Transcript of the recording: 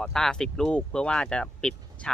ต้า10 ลูก เพื่อว่าจะปิดฉาก